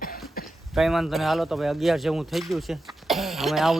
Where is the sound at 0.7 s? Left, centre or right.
Centre.